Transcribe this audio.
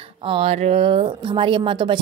और हमारी अम्मा तो।